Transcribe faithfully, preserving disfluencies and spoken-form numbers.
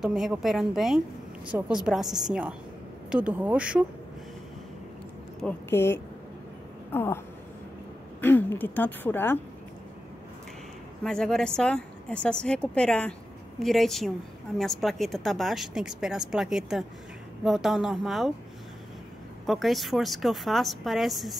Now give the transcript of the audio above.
Tô me recuperando bem, só com os braços assim, ó, tudo roxo, porque, ó, de tanto furar. Mas agora é só, é só se recuperar direitinho. As minhas plaquetas tá baixas, tem que esperar as plaquetas voltar ao normal. Qualquer esforço que eu faço, parece.